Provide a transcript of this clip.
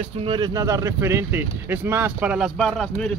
Tú no eres nada referente. Es más, para las barras no eres.